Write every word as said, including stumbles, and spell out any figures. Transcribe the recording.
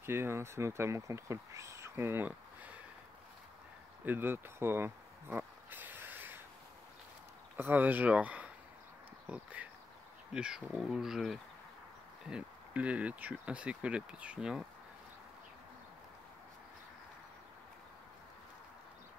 Hein, c'est notamment contre le puceron et d'autres euh, ravageurs. Donc, les choux rouges et, et les laitues ainsi que les pétunias.